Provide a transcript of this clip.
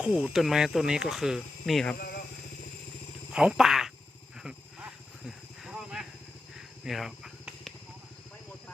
คู่ต้นไม้ต้นนี้ก็คือนี่ครับ ของป่า นี่ครับ